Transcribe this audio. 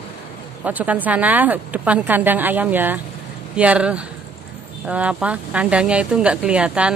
Pojokan sana depan kandang ayam ya, biar kandangnya itu nggak kelihatan.